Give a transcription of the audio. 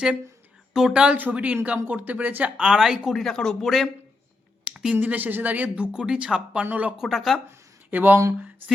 Total ছবিটি income করতে পেরেছে 2.5 কোটি টাকার ওপরে। 3 দিনের শেষে দাঁড়িয়ে 2 কোটি 56 লক্ষ টাকা এবং।